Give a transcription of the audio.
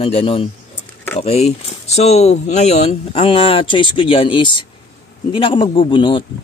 Ng ganun. Okay? So, ngayon, ang choice ko dyan is, hindi na ako magbubunot.